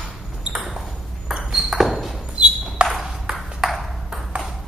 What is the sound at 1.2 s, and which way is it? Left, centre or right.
Ping, centre.